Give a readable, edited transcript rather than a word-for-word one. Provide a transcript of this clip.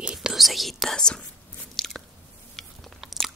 Y tus cejitas.